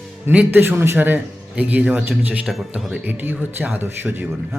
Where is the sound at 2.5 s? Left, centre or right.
Centre.